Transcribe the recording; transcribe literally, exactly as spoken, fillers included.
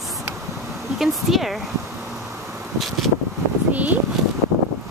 You can steer. See?